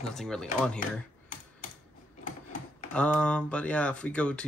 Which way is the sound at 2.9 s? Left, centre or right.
Centre.